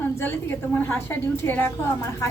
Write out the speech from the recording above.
জলে থেকে তোমার হাসাটি উঠিয়ে রাখো, আমার।